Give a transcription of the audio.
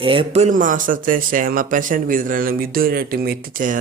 April മാസത്തെ ക്ഷേമ pension വിതരണം ഇതുവരെയായിട്ടും എത്തിച്ചേരാ.